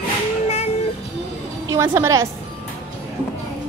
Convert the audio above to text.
You want some of this?